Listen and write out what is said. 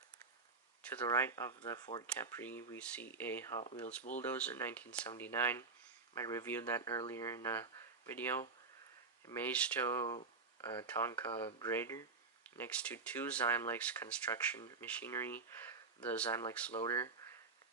To the right of the Ford Capri, we see a Hot Wheels Bulldozer 1979. I reviewed that earlier in a video. A Maisto Tonka grader next to two Zimlex construction machinery, the Zimlex loader.